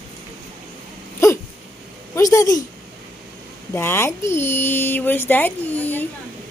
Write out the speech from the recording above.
Where's Daddy? Daddy! Where's Daddy?